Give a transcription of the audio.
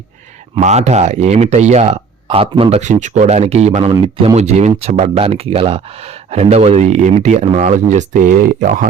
మాట ఏమిటయ్యా? ఆత్మను రక్షించుకోవడానికి, మనం నిత్యము జీవించబడ్డానికి గల రెండవది ఏమిటి అని మనం ఆలోచన చేస్తే, యోహాను.